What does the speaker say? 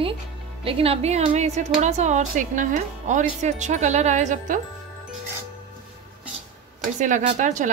लेकिन अभी हमें इसे थोड़ा सा और सेकना है और इससे अच्छा कलर आए जब तक, तो इसे लगातार चला।